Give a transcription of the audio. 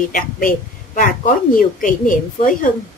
Đặc biệt và có nhiều kỷ niệm với Hưng.